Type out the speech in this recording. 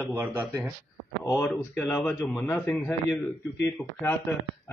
वारदातें हैं। और उसके अलावा जो मन्ना सिंह है, ये क्योंकि एक कुख्यात